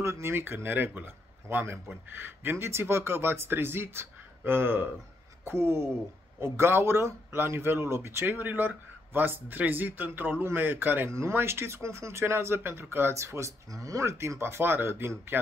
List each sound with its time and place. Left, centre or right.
0.0 s speech: right
8.4 s speech: right
11.1 s speech: right